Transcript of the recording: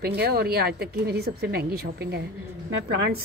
है और ये आज तक की मेरी सबसे महंगी शॉपिंग है। मैं प्लांट्स।